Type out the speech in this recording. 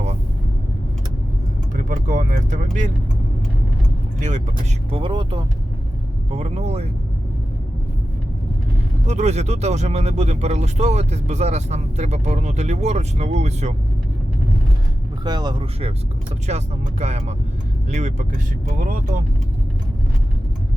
Припаркований автомобіль, лівий показчик повороту. Повернули. Ну, друзі, тут вже ми не будемо перелаштовуватись, бо зараз нам треба повернути ліворуч на вулицю Михайла Грушевського. Завчасно вмикаємо лівий показчик повороту.